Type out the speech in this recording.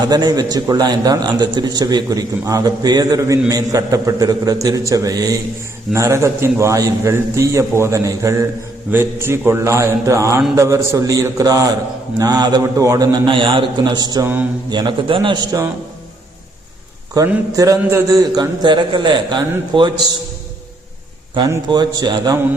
அதனை வெற்றி கொள்ளா என்றால் அந்த திருச்சபையை குறிக்கும். ஆக பேதுருவின் மேல் கட்டப்பட்டிருக்கிற திருச்சபையை நரகத்தின் வாயில்கள், தீய போதனைகள் வெற்றி கொள்ளா என்று ஆண்டவர் சொல்லியிருக்கிறார். நான் அதை விட்டு ஓடணும்னா யாருக்கு நஷ்டம்? எனக்கு தான் நஷ்டம். கண் திறந்தது, கண் திறக்கல, கண் போச்சு, கண் போச்சு. அதான்.